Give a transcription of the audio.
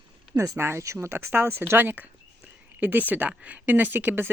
Не знаю, чому так сталося. Джонік, іди сюди. Він настільки без.